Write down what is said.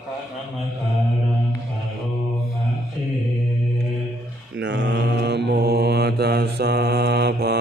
Namakāraṃ karoma se. Namo tassa